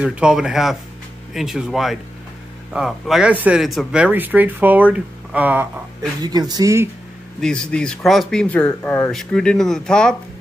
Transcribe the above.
They're 12.5 inches wide. Like I said, it's a very straightforward. As you can see, these crossbeams are screwed into the top.